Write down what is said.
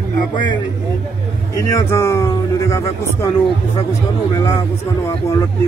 Apré, i ni an tan, nou té ka fè kous kanno pou fè kous kanno, mé la, kous kanno-a pran lòt